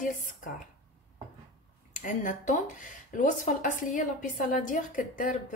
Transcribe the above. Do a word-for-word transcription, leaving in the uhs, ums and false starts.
ديال السكر. عندنا الطون. الوصفة الأصلية la pissaladière كدار.